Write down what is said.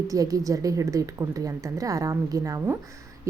ರೀತಿಯಾಗಿ ಜರಡಿ ಹಿಡಿದು ಇಟ್ಕೊಂಡ್ರಿ ಅಂತಂದರೆ ಆರಾಮಾಗಿ ನಾವು.